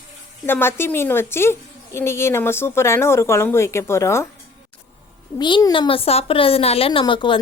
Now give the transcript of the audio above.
இந்த மத்தி மீன் வச்சு இன்றைக்கி நம்ம சூப்பரான ஒரு குழம்பு வைக்க போகிறோம். மீன் நம்ம சாப்பிட்றதுனால நமக்கு.